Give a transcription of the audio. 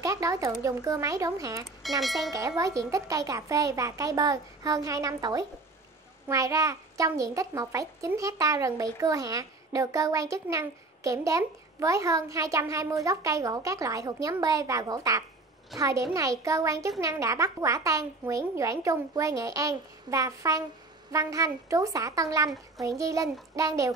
Các đối tượng dùng cưa máy đốn hạ nằm xen kẽ với diện tích cây cà phê và cây bơ hơn 2 năm tuổi. Ngoài ra, trong diện tích 1,9 hecta rừng bị cưa hạ, được cơ quan chức năng kiểm đếm với hơn 220 gốc cây gỗ các loại thuộc nhóm B và gỗ tạp. Thời điểm này, cơ quan chức năng đã bắt quả tang Nguyễn Doãn Trung, quê Nghệ An và Phan Văn Thanh, trú xã Tân Lâm, huyện Di Linh, đang điều.